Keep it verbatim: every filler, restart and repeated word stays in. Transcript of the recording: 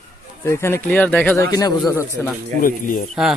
তো এখানে ক্লিয়ার দেখা যায় কিনা বোঝা যাচ্ছে না, পুরো ক্লিয়ার। হ্যাঁ।